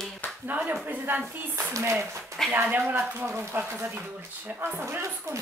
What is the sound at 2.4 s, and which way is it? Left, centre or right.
Speech, centre.